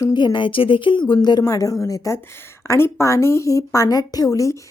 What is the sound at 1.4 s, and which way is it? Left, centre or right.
A woman's voice, left.